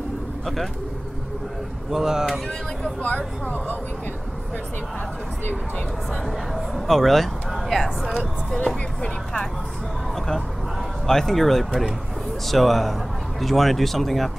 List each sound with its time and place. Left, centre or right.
1.9 s speech: centre
3.0 s speech: left
6.2 s speech: centre
9.0 s speech: centre
10.1 s a sound: centre
11.1 s speech: centre